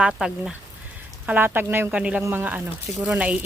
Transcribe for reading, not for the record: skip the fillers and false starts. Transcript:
Latag na. Kalatag na yung kanilang mga ano. Siguro.